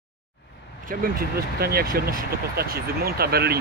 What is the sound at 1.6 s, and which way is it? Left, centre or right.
Speech, right.